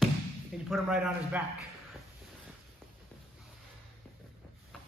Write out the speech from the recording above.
And you put him right on his back.